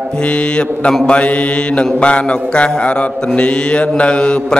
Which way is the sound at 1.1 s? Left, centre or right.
Left.